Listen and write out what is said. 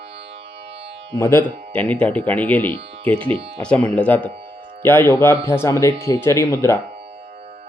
मदत त्यांनी त्या ठिकाणी घेतली असं म्हणलं जातं. या योगाभ्यासामध्ये खेचरी मुद्रा.